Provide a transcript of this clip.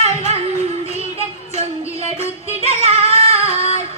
വന്നിട ചൊങ്കിലടുത്തിടലാൽ.